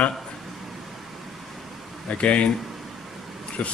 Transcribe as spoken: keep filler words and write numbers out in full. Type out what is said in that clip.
Again, just